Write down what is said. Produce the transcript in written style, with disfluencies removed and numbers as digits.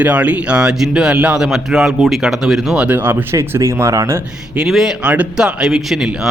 എതിരാളി ജിൻഡോ അല്ലാതെ മറ്റൊരാൾ കൂടി കടന്നു വരുന്നു. അത് അഭിഷേക് ശ്രീകുമാറാണ്. എനിവേ അടുത്ത എവിക്ഷനിൽ